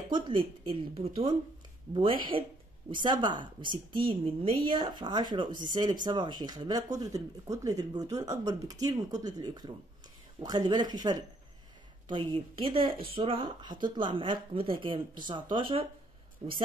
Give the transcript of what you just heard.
كتلة البروتون ب1.67 في 10 أس سالب 27. خلي بالك كتلة البروتون أكبر بكتير من كتلة الإلكترون، وخلي بالك في فرق. طيب كده السرعة هتطلع معاك قيمتها كام؟ 19.